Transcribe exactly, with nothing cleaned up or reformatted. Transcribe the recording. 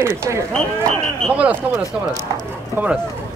Here, stay here. Come with us, come with us, come with us. Come with us.